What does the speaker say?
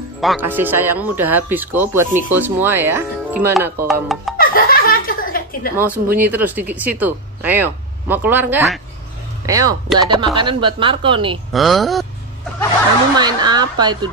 Kasih sayangmu udah habis kok buat Miko semua ya. Gimana kok kamu? Mau sembunyi terus di situ? Ayo, mau keluar nggak? Ayo, nggak ada makanan buat Marco nih. Kamu main apa itu?